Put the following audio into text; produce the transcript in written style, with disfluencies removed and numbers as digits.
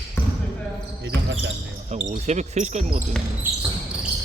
예전 같지 않네요. 아, 오, 새벽 3시까지 먹었더니.